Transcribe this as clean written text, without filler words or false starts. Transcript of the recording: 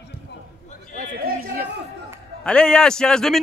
Ouais, faut tout lui dire. Allez Yash, il reste 2 minutes.